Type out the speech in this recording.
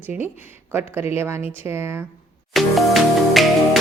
ઝીણી કટ કરી લેવાની છે.